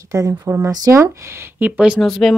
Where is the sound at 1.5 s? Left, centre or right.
Right.